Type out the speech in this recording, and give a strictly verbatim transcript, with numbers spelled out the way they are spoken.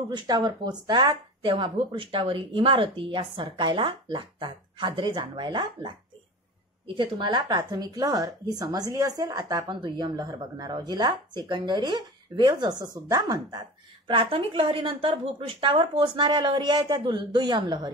भूपृष्ठावर पोहोचतात तेव्हा भूपृष्ठावरील इमारती या सरकायला लागतात, हादरे जाणवायला लागते. इथे तुम्हाला प्राथमिक लहर ही समजली असेल. आता आपण दुय्यम लहर बघणार आहोत, जिला सेकंडरी वेव्ज असं सुद्धा म्हणतात. प्राथमिक लहरीनंतर भूपृष्ठावर पोहोचणाऱ्या लहरी आहे त्या दुय्यम लहरी.